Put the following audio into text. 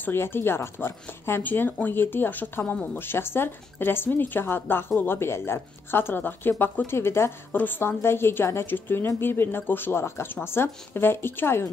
Məsuliyyəti yaratmır. Həmçinin 17 yaşı tamam olmuş şəxslər rəsmi nikaha daxil ola bilərlər. Xatırladaq ki, Baku TV-də Ruslan və Yeganə cütlüyünün bir-birinə qoşularaq qaçması və 2 ay öncə.